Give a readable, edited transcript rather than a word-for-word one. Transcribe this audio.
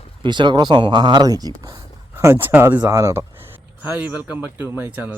ഫിഷൽ ക്രോസോ മാറി നിൽക്കും. അജാതി സാധനം കേട്ടോ. Hi, welcome back to my channel.